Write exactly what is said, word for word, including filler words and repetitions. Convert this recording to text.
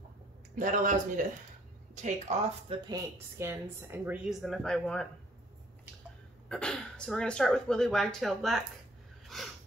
That allows me to take off the paint skins and reuse them if I want. So we're gonna start with Willy Wagtail Black.